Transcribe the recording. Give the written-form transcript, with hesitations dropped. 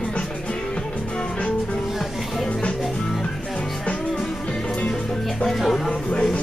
Only lays.